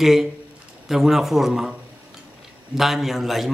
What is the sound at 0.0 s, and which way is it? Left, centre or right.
A man's voice, centre.